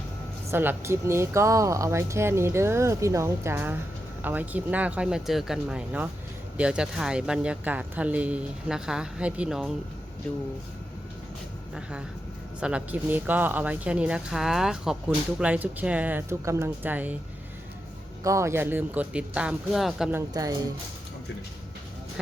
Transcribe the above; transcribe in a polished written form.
สำหรับคลิปนี้ก็เอาไว้แค่นี้เด้อพี่น้องจ๋าเอาไว้คลิปหน้าค่อยมาเจอกันใหม่เนาะเดี๋ยวจะถ่ายบรรยากาศทะเลนะคะ ให้พี่น้องดูนะคะสำหรับคลิปนี้ก็เอาไว้แค่นี้นะคะ ขอบคุณทุกไลค์ทุกแชร์ ทุกกำลังใจ ก็อย่าลืมกดติดตามเพื่อกำลังใจ I'm finished.